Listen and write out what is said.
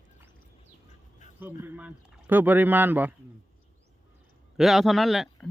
เพิ่มปริมาณ เพิ่มปริมาณบ่ เออ เอาเท่านั้นแหละ